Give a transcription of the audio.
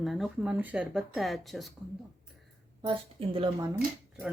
ఇప్పుడు మనం షర్బత్ తయారు చేసుకుందాం. ఫస్ట్ ఇందులో మనం 2